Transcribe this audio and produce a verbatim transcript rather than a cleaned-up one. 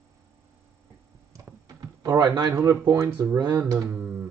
All right, nine hundred points random.